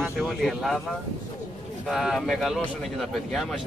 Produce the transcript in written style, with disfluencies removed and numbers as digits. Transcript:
Όλη η Ελλάδα, θα μεγαλώσουν και τα παιδιά μας.